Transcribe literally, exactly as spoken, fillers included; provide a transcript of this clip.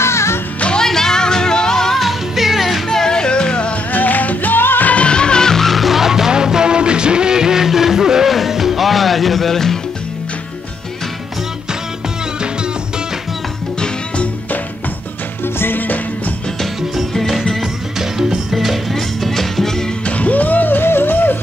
Going down the road, feeling better. Lord, I don't wanna be treated this way. All right, here, Billy.